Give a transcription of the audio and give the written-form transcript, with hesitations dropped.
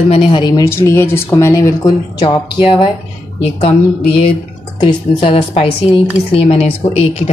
मैंने हरी मिर्च ली है जिसको मैंने बिल्कुल चॉप किया हुआ है। ये ज़्यादा स्पाइसी नहीं थी इसलिए मैंने इसको एक ही।